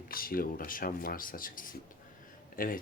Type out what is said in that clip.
Kişiyle uğraşan varsa çıksın. Evet.